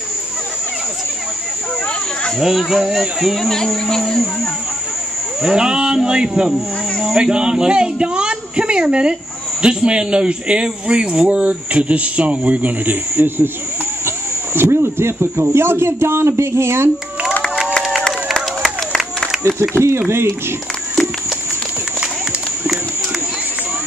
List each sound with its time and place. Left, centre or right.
2.3 s speech: centre
3.4 s speech: centre
5.4 s cattle: centre
7.1 s speech: centre; by 13.5 s right
14.0 s speech: right
18.0 s run: centre
19.3 s a sound: centre
19.8 s speech: right